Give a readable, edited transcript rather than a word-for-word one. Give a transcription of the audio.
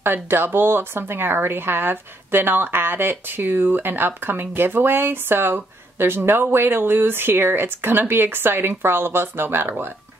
a double of something I already have, then I'll add it to an upcoming giveaway. So there's no way to lose here. It's gonna be exciting for all of us no matter what.